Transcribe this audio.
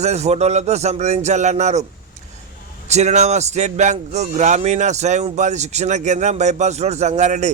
Size ఫోటోలతో సంప్రదించాలన్నారు. చిరునామా: state bank గ్రామీణ స్వయం ఉపాధి శిక్షణ కేంద్రం, బైపాస్ రోడ్, సంగారెడ్డి.